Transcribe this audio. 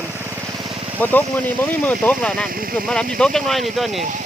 บ่ตกมื้อนี้บ่มีมื้อตกแล้วนั่น มันครึ้มมาแล้ว มันสิตกจักหน่อยนี่ตัวนี้